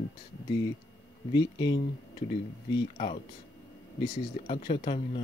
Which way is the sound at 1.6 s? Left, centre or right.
Centre.